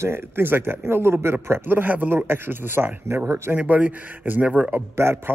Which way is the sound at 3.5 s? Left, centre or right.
Right.